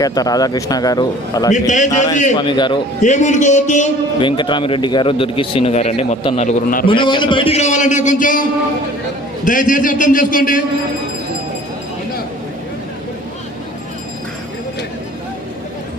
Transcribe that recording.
రాధాకృష్ణ గారు, అలాగే నారాయణ స్వామి గారు, ఏమనుకోవద్దు, వెంకటరామిరెడ్డి గారు, దుర్గి శ్రీను గారు అండి. మొత్తం నలుగురు ఉన్నారు. మన వాళ్ళు బయటికి రావాలంటే కొంచెం దయచేసి అర్థం చేసుకోండి.